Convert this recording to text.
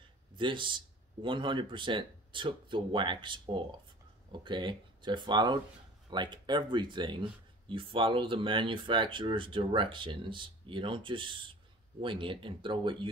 This 100% took the wax off, okay? So I followed, like everything, you follow the manufacturer's directions. You don't just wing it and throw what you